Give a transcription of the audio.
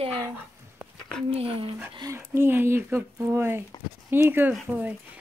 There. Yeah, you good boy. You good boy.